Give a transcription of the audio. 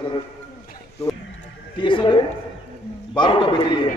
তো TSR 12টা battalion.